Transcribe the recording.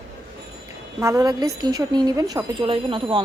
ভালো লাগলে স্ক্রিনশট নিয়ে নেবেন, শপে চলে আসবেন অথবা।